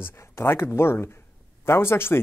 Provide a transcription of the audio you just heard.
That I could learn. That was actually